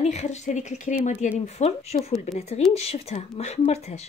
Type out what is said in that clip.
راني خرجت هذيك الكريمة ديالي من الفرن. شوفوا البنات غير نشفتها ما حمرتهاش.